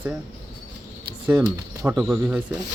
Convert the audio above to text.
Same photocopy হয়েছে।